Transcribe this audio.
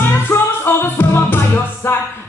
Promise all this world by your side.